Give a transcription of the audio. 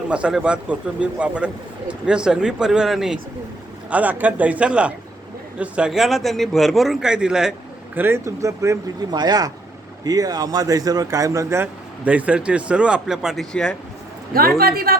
मसाले भात, कोथिंबीर, पापड, म्हणजे संघवी परिवारांनी आज अख्खा दहिसरला म्हणजे सगळ्यांना त्यांनी भरभरून काय दिलं आहे. खरंही तुमचं प्रेम, तुझी माया ही आम्हा दहिसरवर कायम राहत्या. दहिसरचे सर्व आपल्या पाठीशी आहे. गणपती.